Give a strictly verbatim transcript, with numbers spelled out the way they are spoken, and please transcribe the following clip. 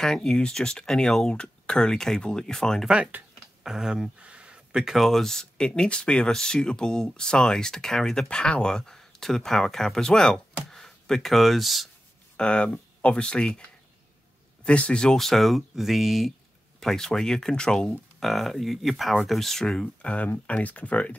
Can't use just any old curly cable that you find about, um, because it needs to be of a suitable size to carry the power to the Powercab as well, because um, obviously this is also the place where your control, uh, your power goes through um, and is converted.